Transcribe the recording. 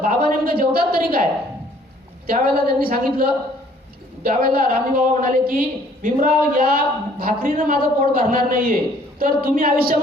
बाबा नेमकं जेवतात तरी काय? त्यावेळेला त्यांनी सांगितलं, त्यावेळेला रामजी बाबा म्हणाले की भीमराव, या भाकरीनं माझं पोट भरणार नाहीये, तर तुम्ही आयुष्यामध्ये.